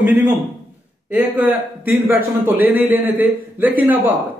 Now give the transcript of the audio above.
Minimum एक 3 batsman तो लेने ही लेने थे। लेकिन अब आप